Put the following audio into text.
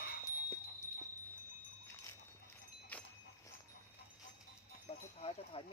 บาดสุดท้ายก็ถ่าย